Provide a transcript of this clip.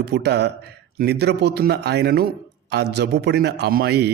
పూట నిద్రపోతున్న ఆయనను ఆ జబ్బుపడిన అమ్మాయి.